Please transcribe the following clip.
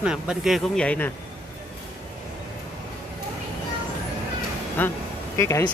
Nè, bên kia cũng vậy nè. Đó, cái cảng.